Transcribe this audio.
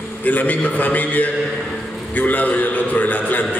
En la misma familia, de un lado y al otro del Atlántico.